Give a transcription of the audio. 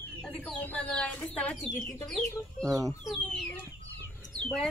Así como cuando él estaba chiquitito, bien rojito. Ah. Bueno.